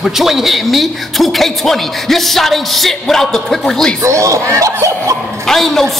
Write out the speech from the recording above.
But you ain't hitting me. 2K20. Your shot ain't shit without the quick release. I ain't no.